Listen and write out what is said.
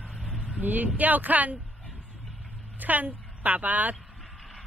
你要看看爸爸。